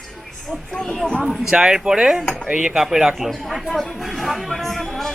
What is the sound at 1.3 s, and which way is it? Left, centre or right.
A man's voice, centre.